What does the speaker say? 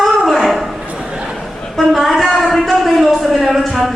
उभा आहे. पण माझ्या प्रीतम ताई लोकसभेला एवढं छान.